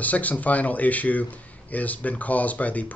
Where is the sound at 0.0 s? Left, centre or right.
Left.